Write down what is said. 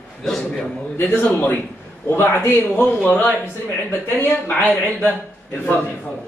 ده يصل المريض، وبعدين وهو رايح يستلم العلبة الثانية معاه العلبة الفاضيه.